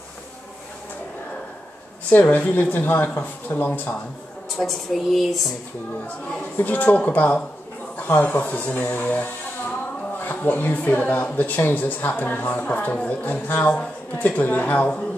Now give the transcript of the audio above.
Sarah, have you lived in Highcroft a long time? 23 years. 23 years. Could you talk about Highcroft as an area, what you feel about the change that's happened in Highcroft over the, and how, particularly how